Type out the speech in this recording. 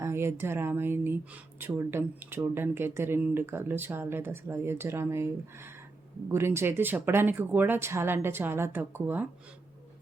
అయోధ్య రామయ్యని చూడడానికైతే రెండు కళ్ళు చాలలేదు అసలు. అయోధ్య రామయ్య గురించి అయితే చెప్పడానికి కూడా చాలా అంటే చాలా తక్కువ.